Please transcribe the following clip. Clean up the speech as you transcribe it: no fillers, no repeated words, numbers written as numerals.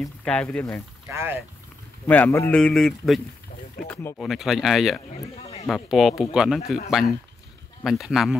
កែវាទៀតមែន កែ មិនអាមុនលឺលឺដូចខ្មុកអូនខ្លាញ់ឯកបាទពណ៌ពូគាត់ហ្នឹងគឺបាញ់ថ្នាំ។